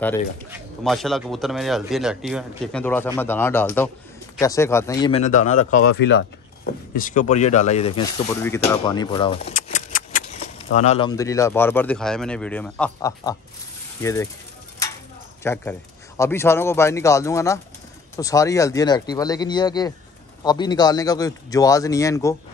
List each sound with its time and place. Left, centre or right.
0.5 s speech: centre; by 5.8 s left
5.9 s speech: left
8.3 s speech: centre
9.4 s keys jangling: left
10.7 s speech: left
15.4 s speech: centre